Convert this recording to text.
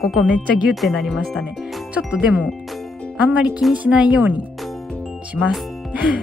ここめっちゃギュってなりましたね。ちょっとでもあんまり気にしないようにします。